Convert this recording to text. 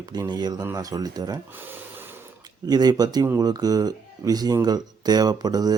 எப்படி நெய்யறதுன்னு நான் சொல்லித்தரேன். இதை பற்றி உங்களுக்கு விஷயங்கள் தேவைப்படுது.